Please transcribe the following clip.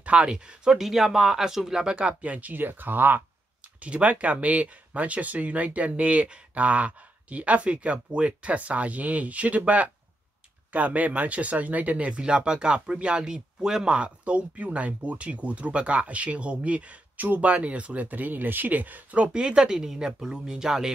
ထားတယ်။ဆိုတော့ဒီနေရာမှာ Aston Villa ဘက်ကပြန်ကြည့်တဲ့အခါ ဒီတစ်ပတ်ကမဲ့ Manchester United နဲ့ဒါဒီ FA Cup ပွဲထက်စာရင် ရှစ်တစ်ပတ်ကမဲ့ Manchester United နဲ့ Villa ဘက်က Premier League ပွဲမှာအသုံးပြုနိုင်ဖို့အထိကို သူတို့ဘက်ကအရှိန်ဟုန်မြင့်ကြိုးပမ်းနေတယ်ဆိုတဲ့သတင်းတွေလည်းရှိတယ်။ဆိုတော့ပရိသတ်တွေအနေနဲ့ဘယ်လိုမြင်ကြလဲ။